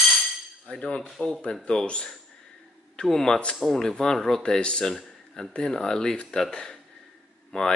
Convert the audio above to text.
I don't open those too much, only one rotation, and then I lift that my